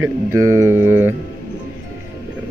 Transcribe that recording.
De.